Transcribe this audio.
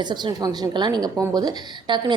Reception ஃபங்க்ஷனுக்கெல்லாம் நீங்கள் போகும்போது டக்குன்னு.